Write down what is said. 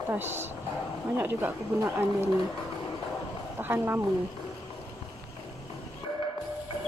Atas. Banyak juga kegunaan dia ni. Tahan lama.